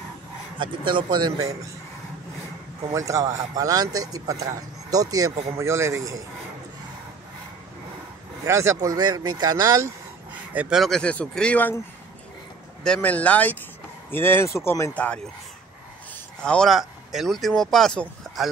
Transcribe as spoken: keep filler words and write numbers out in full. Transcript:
Aquí ustedes lo pueden ver cómo él trabaja, para adelante y para atrás. Dos tiempos, como yo le dije. Gracias por ver mi canal. Espero que se suscriban, denme like y dejen su comentario. Ahora, el último paso al